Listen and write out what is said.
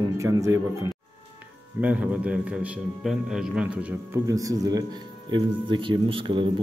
Kendinize iyi bakın. Merhaba değerli kardeşlerim, ben Ercüment Hoca. Bugün sizlere evinizdeki muskaları